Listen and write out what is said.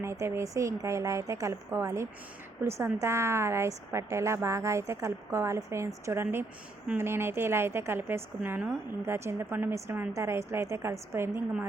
అయితే వేసి ఇంకా ఇలా అయితే కలుపుకోవాలి. పులుసు అంతా రైస్కి పట్టేలా బాగా అయితే కలుపుకోవాలి ఫ్రెండ్స్. చూడండి, నేనైతే ఇలా అయితే కలిపేసుకున్నాను. ఇంకా చింతపండు మిశ్రమం అంతా రైస్లో అయితే కలిసిపోయింది. ఇంకా.